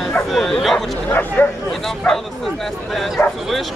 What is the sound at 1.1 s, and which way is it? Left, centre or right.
Speech, left.